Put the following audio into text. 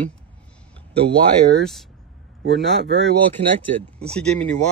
The wires were not very well connected. He gave me new wires.